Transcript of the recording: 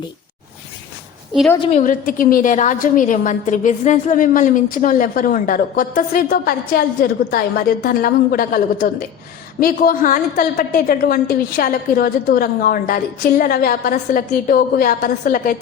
ఈరోజు మీ వృత్తికి మీరే రాజు, మీరే మంత్రి. బిజినెస్లో మిమ్మల్ని మించిన వాళ్ళు ఎవరు ఉండరు. కొత్త స్త్రీతో పరిచయాలు జరుగుతాయి మరియు ధనలాభం కూడా కలుగుతుంది. మీకు హాని తలపెట్టేటటువంటి విషయాలకు ఈరోజు దూరంగా ఉండాలి. చిల్లర వ్యాపారస్తులకి, టోకు వ్యాపారస్తులకైతే.